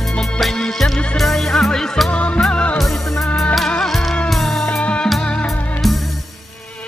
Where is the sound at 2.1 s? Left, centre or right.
Left.